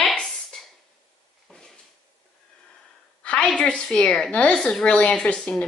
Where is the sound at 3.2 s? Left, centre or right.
Left.